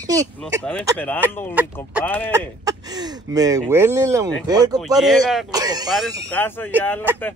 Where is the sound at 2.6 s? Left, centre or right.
Centre.